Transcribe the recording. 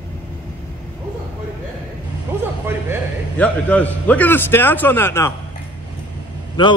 Goes up quite a bit, eh? Goes up quite a bit, eh? Yeah, it does. Look at the stance on that now. Now.